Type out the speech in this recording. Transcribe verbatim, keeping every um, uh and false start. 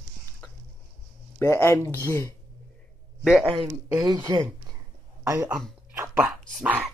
B M G B M Asian. I am super smart.